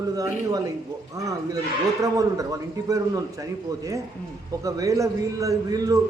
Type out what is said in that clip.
కానీ వీళ్ళ గోత్రం వాళ్ళు ఉంటారు, వాళ్ళ ఇంటి పేరు ఉన్న వాళ్ళు చనిపోతే ఒకవేళ వీళ్ళు.